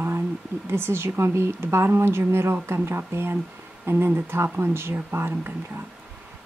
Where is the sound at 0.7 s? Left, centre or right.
Right.